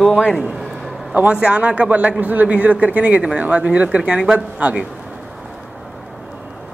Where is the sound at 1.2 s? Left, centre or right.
Right.